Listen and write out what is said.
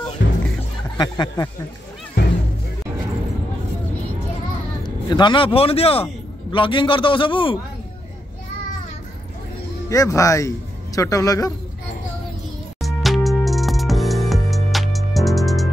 ଧନ, ଫୋନ ଦିଅ, ବ୍ଲଗିଂ କରିଦବ ସବୁ। ଏ ଭାଇ, ଛୋଟ ବ୍ଲଗର।